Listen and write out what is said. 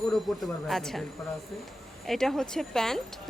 করেও পড়তে পারবে। আচ্ছা। বেল্ট করা আছে। এটা হচ্ছে প্যান্ট।